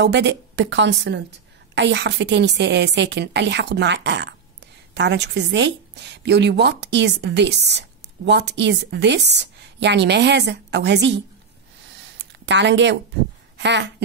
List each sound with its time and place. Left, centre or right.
0.0 s a woman's voice: right
12.0 s a sound: right
13.6 s speech: right